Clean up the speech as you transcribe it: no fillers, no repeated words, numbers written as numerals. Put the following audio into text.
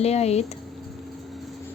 आहेत.